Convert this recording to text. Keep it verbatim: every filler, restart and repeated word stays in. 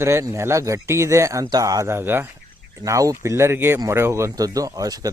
ಅಂದರೆ ನೆಲ ಗಟ್ಟಿ ಇದೆ ಅಂತ ಆದಾಗ ನಾವು ಪಿಲ್ಲರ್ಗೆ ಮೊರೆ ಹೋಗುವಂಥದ್ದು ಅವಶ್ಯಕತೆ.